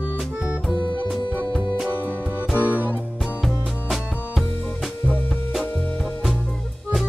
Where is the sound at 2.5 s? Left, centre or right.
Right.